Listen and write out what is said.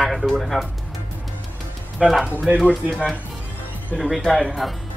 กันดูนะครับ ด้านหลังผมไม่ได้รูดซิปนะ ให้ดูใกล้ๆนะครับ